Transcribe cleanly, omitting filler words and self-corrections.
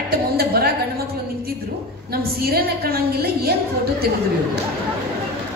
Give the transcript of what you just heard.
ಮುಂದೆ ಬರ ಗಂಡು ಮಕ್ಳು ನಿಂತಿದ್ರು, ನಮ್ ಸೀರೆನ ಕಾಣಂಗಿಲ್ಲ, ಏನ್ ಫೋಟೋ ತೆಗೆದ್ರು ಇವ್ರು.